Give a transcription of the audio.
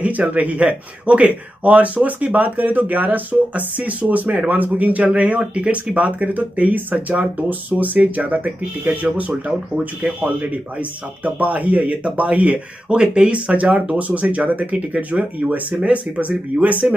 ही चल रही है। ओके, और शोज की बात करें तो 1180 शोज में एडवांस बुकिंग चल रहे हैं और टिकट्स की बात करें तो 23,200 से ज्यादा तक की टिकट जो है वो सोल्ड आउट हो चुके हैं ऑलरेडी। भाई साहब तबाही है, ये तबाही है। ओके, 23,200 से ज्यादा तक की टिकट जो है यूएसए में, सिर्फ और सिर्फ यूएसए में।